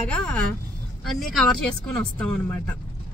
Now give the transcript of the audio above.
అన్నీ కవర్ చేసుకొని వస్తాం అనమాట.